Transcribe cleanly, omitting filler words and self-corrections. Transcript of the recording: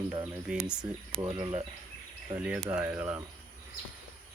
ഉണ്ടാണ്. Beans പോലുള്ള വലിയ കായകളാണ്.